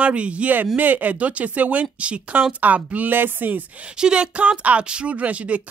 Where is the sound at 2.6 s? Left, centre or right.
Right.